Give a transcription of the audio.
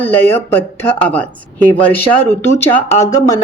लयबद्ध आवाज हे वर्षा ऋतूच्या आगमना.